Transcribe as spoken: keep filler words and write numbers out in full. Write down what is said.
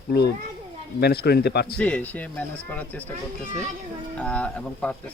Manage করে নিতে পারছে? জি, সে ম্যানেজ করার চেষ্টা করতেছে আহ, এবং পারতেছে।